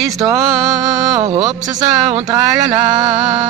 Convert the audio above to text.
Ist da, hopsasa und tralala.